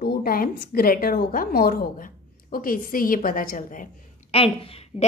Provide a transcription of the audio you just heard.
2 times greater होगा, मोर होगा। Okay, इससे ये पता चलता है। एंड।